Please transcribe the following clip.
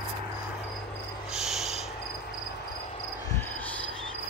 (no speech)